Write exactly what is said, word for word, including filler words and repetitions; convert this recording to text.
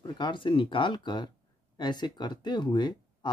प्रकार से निकाल कर ऐसे करते हुए।